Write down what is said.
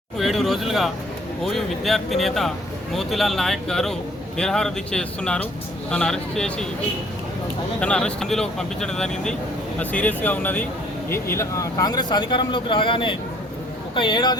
7 రోజులుగా ఓయూ విద్యార్థి నేత మోతీలాల్ నాయక్ గారు నిరాహార దీక్ష చేస్తున్నారు. తను అరెస్ట్ చేసి తన అరెస్ట్ అందులో పంపించడం జరిగింది. సీరియస్గా ఉన్నది. ఇలా కాంగ్రెస్ అధికారంలోకి రాగానే ఒక ఏడాది.